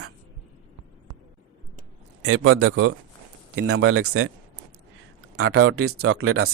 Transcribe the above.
এরপর দেখো 3 নাম্বার লিখছে 18টি চকলেট আছে।